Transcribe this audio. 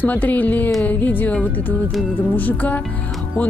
Смотрели видео вот этого мужика, он